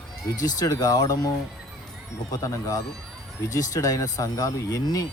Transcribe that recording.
Registered కావడము గొప్పతనం కాదు. రిజిస్టర్డ్ అయిన సంఘాలు ఎన్ని